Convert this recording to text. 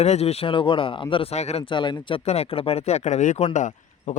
Drainage విషయంలో కూడా అందరూ సహకరించాలని, చెత్తను ఎక్కడ పడితే అక్కడ వేయకుండా ఒక.